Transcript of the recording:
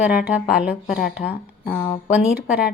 Paratha, palak paratha, paneer paratha.